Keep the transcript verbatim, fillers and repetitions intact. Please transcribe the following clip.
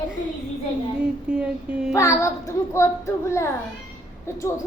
এত ইজি জায়গা। দ্বিতীয় কি? বাবা, তুমি কতগুলা তো চতুর্থ।